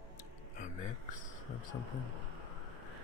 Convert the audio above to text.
A mix of something?